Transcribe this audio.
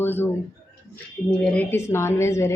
రోజు ఇన్ని varieties, non veg.